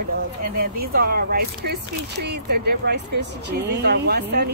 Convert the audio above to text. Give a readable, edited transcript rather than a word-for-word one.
And then these are our Rice Krispie treats. They're dip Rice Krispie treats. These are $1.75.